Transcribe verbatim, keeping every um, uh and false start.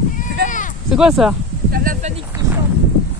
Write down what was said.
C'est quoi ça? La panique.